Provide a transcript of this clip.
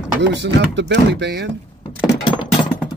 Loosen up the belly band.